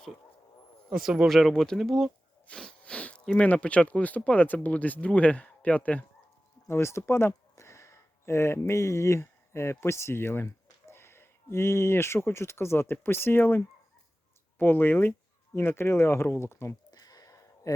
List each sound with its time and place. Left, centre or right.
0.9 s speech: centre
1.3 s speech: centre
2.5 s speech: left
2.8 s a sound: left
3.3 s speech: left
6.7 s speech: left
14.6 s speech: left
16.9 s a sound: left